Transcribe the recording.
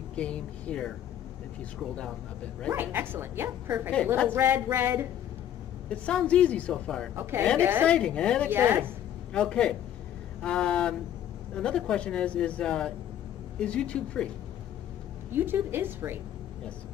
Game here. If you scroll down a bit, right? Right, excellent. Yeah, perfect. Okay, a little red, red. It sounds easy so far. and Okay, good. Exciting, and exciting. Yes. Okay. Another question is YouTube free? YouTube is free. Yes.